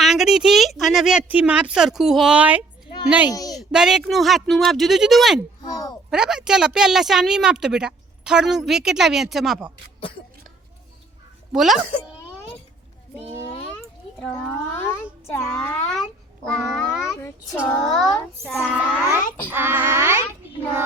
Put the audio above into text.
આંગળીથી અને વેતથી માપ સરખું હોય નહીં. દરેકનું હાથનું માપ જુદું જુદું હોય ને, બરાબર? ચલો, પહેલા શાનવી માપતો બેટા. થડનું કેટલા વેત છે માપો, બોલો. 2, 3, 4, 5, 6, 7, 8.